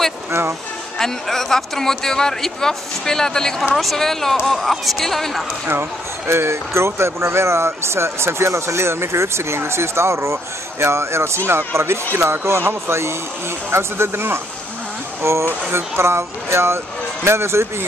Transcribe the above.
Já. En það aftur á móti var ÍBV spilaði þetta líka bara rosa vel og átti skilið að vinna. Já, Grótta er búin að vera sem félag sem lið á miklu uppsiglingu síðustu ár og já, er að sýna bara virkilega góðan handbolta í efstu deildinni núna. Og þau bara, já, með þessa uppbyggingu.